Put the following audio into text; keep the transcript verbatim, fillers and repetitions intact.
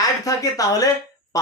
Had থাকে তাহলে।